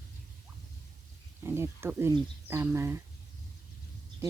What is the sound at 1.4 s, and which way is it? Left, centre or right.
Speech, centre.